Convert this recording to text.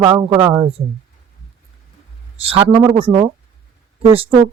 বারণ করা হয়েছে। 7 নম্বর প্রশ্ন, কেষ্ট।